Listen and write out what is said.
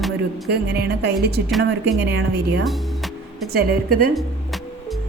മുറുക്ക് ഇങ്ങനെയാണ് കയ്യിൽ ചുറ്റണ മുറുക്ക് ഇങ്ങനെയാണ് വരിക. അപ്പോൾ ചിലർക്കിത്